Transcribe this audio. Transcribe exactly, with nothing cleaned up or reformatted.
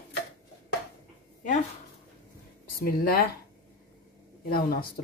Ya bismillaah, ilaahuna astur.